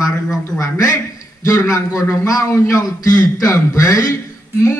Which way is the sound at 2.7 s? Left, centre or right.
Left.